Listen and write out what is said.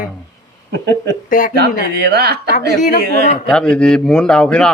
แตก จับ นี่แหละ ดีๆนะ จับดีๆนะปู่เนาะ จับดีๆ หมุนเอาพี่น้อง